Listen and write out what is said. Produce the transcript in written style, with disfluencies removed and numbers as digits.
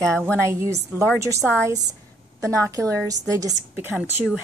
When I use larger size binoculars, they just become too